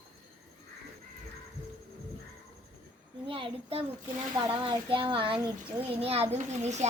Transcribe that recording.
ഇനി അടുത്ത ബുക്കിനെ പടം വരയ്ക്കാൻ വാങ്ങിച്ചു. ഇനി അതും ഫിനിഷ്.